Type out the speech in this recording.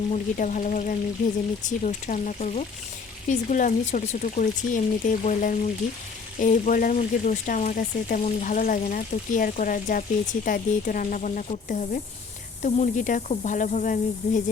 মুরগিটা ভালোভাবে আমি ভেজে নিচ্ছি, রোস্ট রান্না করব। পিসগুলো আমি ছোট ছোট করেছি, এমনিতেই ব্রয়লার মুরগি, এই ব্রয়লার মুরগির রোস্টটা আমার কাছে তেমন ভালো লাগে না, তো কি আর করার, যা পেয়েছি তা দিয়েই তো রান্না বান্না করতে হবে। তো মুরগিটা খুব ভালোভাবে আমি ভেজে।